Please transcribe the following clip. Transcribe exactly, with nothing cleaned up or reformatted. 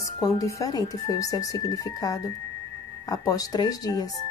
Quão diferente foi o seu significado. Após três dias,